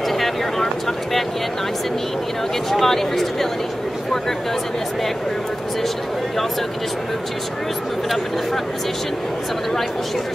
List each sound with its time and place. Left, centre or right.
2.7 s speech: centre